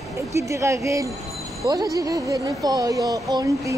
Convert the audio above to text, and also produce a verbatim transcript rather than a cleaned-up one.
Ke dira reel. Wa sa dire reel for your own thing.